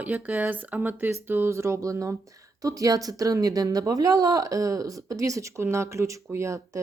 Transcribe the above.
Яке з аметисту зроблено. Тут я цитрин ніде не додавала, підвісочку на ключику я теж.